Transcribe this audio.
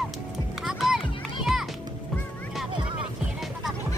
Habol! Kuya! Grabe,